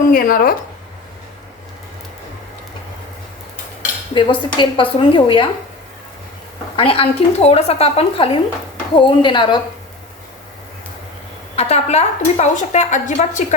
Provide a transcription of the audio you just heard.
घेणार आहोत. व्यवस्थित तेल पसरून घेऊया आणि आणखीन थोडंसं आता आपण खाली होऊन देणार आहोत. आता आपला तुम्ही पाहू शकता अजिबात चिकट.